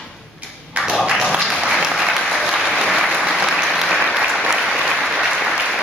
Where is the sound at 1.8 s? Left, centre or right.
Centre.